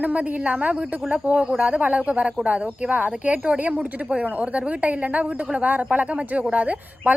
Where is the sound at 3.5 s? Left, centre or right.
Right.